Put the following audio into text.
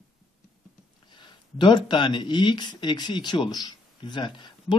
4 tane x eksi 2 olur. Güzel.